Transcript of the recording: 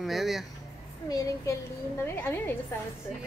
Media. Miren qué lindo. A mí me gusta mucho.